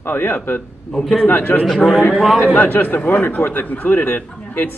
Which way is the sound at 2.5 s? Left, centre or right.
Left.